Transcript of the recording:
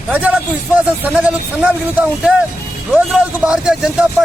ప్రజలకు విశ్వాసం సన్నగిలుతా ఉంటే రోజు రోజుకు భారతీయ జనతా పార్టీ.